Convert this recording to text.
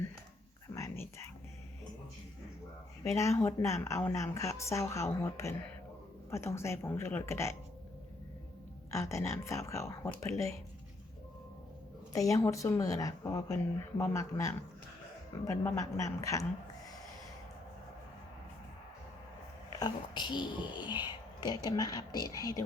ประมาณนี้จ้ะ เวลาหดน้ำเอาน้ำซาวข้าวหดเพิ่น บ่ต้องใส่ผงชูรสก็ได้ เอาแต่น้ำซาวข้าวหดเพิ่นเลย แต่อย่าหดซุมื้อล่ะ เพราะว่าเพิ่นบ่มักน้ำ เพิ่นบ่มักน้ำขัง โอเค เดี๋ยวจะมาอัปเดตให้ดู